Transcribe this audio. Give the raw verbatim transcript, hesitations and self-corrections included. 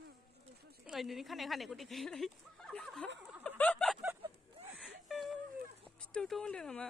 ओइ नोंनि खानाय खानायखौ देखायलाय। फिथौथ' होनदों नामा?